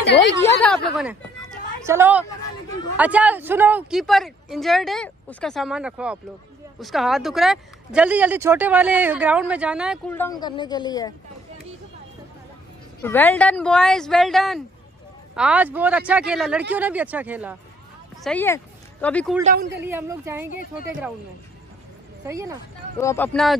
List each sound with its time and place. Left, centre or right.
0.4 s a woman's voice: centre
13.0 s speech: centre
18.2 s speech: centre
19.4 s a man's voice: right
19.8 s a woman's voice: centre
22.2 s a woman's voice: centre
22.9 s speech: centre